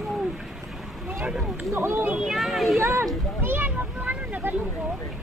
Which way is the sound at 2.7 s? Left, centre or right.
Right.